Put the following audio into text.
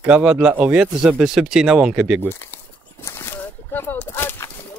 Kawa dla owiec, żeby szybciej na łąkę biegły. To kawa od Atki.